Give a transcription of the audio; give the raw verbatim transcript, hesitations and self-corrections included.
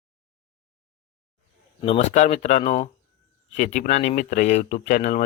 नमस्कार मित्रांनो, शेती प्राणी मित्र या यूट्यूब चॅनलमध्ये.